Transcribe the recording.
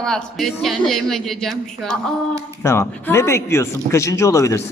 Evet, kendi yayıma gireceğim şu an. Tamam. Ne bekliyorsun? Kaçıncı olabilirsin?